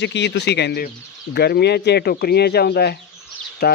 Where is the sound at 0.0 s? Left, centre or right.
Left.